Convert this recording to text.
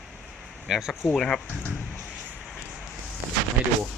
เดี๋ยวสักครู่นะครับ ให้ดู